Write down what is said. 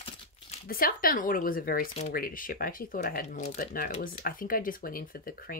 The Southbound order was a very small ready to ship. I actually thought I had more, but no, it was, I think I just went in for the cream.